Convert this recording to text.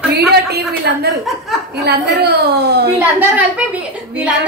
Video team వీళ్ళందరూ కలిపి.